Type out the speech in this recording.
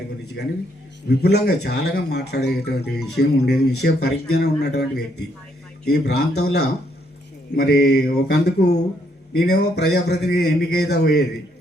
గురించి కానీ విపులంగా చాలాగా మాట్లాడేటువంటి విషయం ఉండేది. విషయ పరిజ్ఞానం ఉన్నటువంటి వ్యక్తి ఈ ప్రాంతంలో. మరి ఒకందుకు నేనేమో ప్రజాప్రతినిధి ఎన్నికైతే పోయేది.